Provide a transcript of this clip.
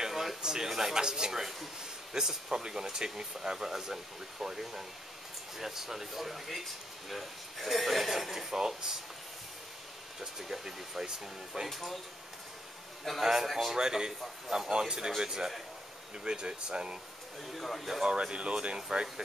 United Kingdom. This is probably going to take me forever as I'm recording and Yeah, slowly. Yeah. Just putting some defaults just to get the device moving. And already I'm onto the widgets, and they're already loading very quickly.